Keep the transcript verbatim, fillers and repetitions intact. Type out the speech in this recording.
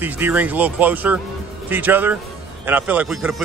These D-rings a little closer to each other, and I feel like we could have put